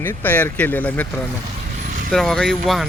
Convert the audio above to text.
तयार केलेला आहे मित्रांनो. तर बघा ही वाहन.